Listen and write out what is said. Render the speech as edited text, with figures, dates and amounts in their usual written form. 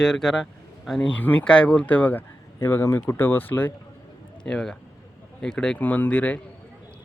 Share करा. आणि मी काय बोलतोय बघा, हे बघा मी कुठं बसलोय. हे बघा, इकडे एक मंदिर आहे.